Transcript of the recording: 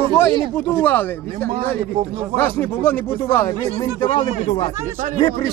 Було і не будували. Немає повноважень. Вас не було, не будували. Ми не давали будувати. Ви прийшли.